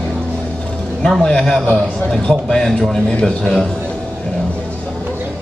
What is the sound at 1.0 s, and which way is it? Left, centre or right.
A man's voice, centre.